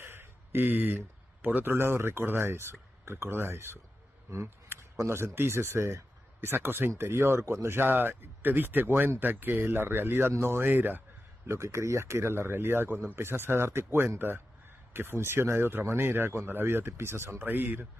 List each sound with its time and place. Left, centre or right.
0.0 s speech: right
11.4 s speech: right